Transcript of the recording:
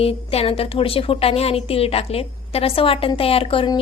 त्यानंतर थोडेसे फुटाणे आणि तीळ टाकले. तर असं वाटण तयार करून मी.